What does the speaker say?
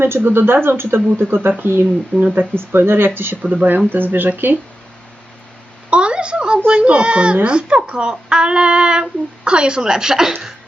Czy go dodadzą, czy to był tylko taki spoiler. Jak Ci się podobają te zwierzaki? One są ogólnie Spoko, nie? Spoko, ale konie są lepsze.